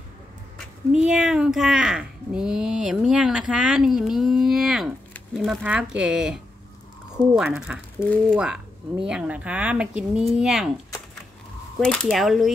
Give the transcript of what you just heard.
เมี่ยงค่ะ นี่เมี่ยงนะคะ นี่เมี่ยง นี่มะพร้าวแก่ คั่วนะคะ คั่วเมี่ยงนะคะ มากินเมี่ยง ก๋วยเตี๋ยวลุย